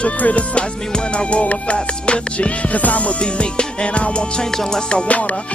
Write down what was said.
Criticize me when I roll a fat spliff, G, cause I'ma be me, and I won't change unless I wanna.